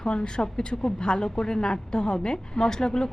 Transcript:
এখন সব কিছু খুব ভালো করে নাড়তে হবে। মশলাগুলো।